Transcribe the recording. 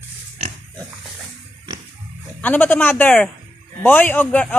Ano ba to, mother? Boy o girl?